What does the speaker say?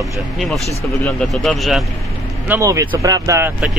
Dobrze. Mimo wszystko wygląda to dobrze. No mówię, co prawda takie